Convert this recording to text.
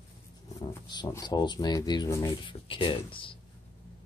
Something tells me these were made for kids.